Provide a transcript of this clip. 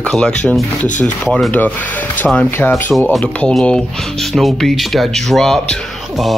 Collection. This is part of the time capsule of the Polo Snowbeach that dropped.